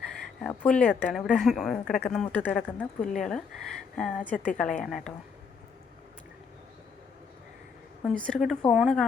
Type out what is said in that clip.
പുല്ല് ചെത്താണ്. ഇവിടെ കിടക്കുന്ന മുറ്റത്ത് കിടക്കുന്ന പുല്ലുകൾ ചെത്തിക്കളയാണ് കേട്ടോ. കുഞ്ചുശ്രീക്കുട്ടി ഫോണ്.